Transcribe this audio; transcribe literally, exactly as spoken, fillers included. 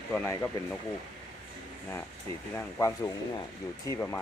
ตัวในก็เป็นนกฮูก นะฮะสี่ที่นั่งความสูงเนี่ยอยู่ที่ประมาณ